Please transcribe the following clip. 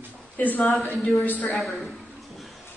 His love endures forever.